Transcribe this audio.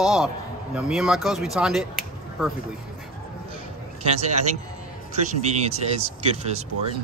Off. You know, me and my coach, we timed it perfectly. Can I say, I think Christian beating it today is good for the sport.